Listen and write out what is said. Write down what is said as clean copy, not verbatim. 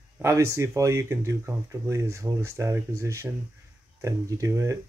Obviously, if all you can do comfortably is hold a static position, then you do it.